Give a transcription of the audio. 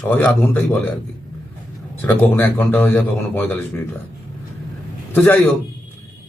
সবাই আধ ঘন্টাই বলে আর কি, সেটা কখনো 1 ঘন্টা হয়ে যায়, কখনো 45 মিনিট হয়। তো যাই হোক।